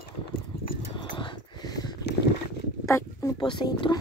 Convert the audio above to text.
Nu pot să intru.